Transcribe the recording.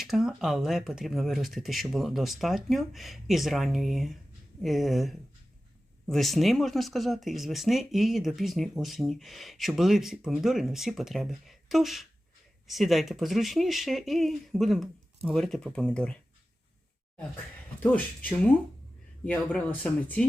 Але потрібно виростити, щоб було достатньо із ранньої весни, можна сказати, із весни і до пізньої осені, щоб були всі помідори на всі потреби. Тож, сідайте позручніше і будемо говорити про помідори. Так, тож, чому я обрала саме ці?